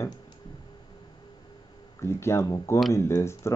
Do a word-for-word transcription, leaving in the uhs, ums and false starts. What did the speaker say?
Clicchiamo con il destro.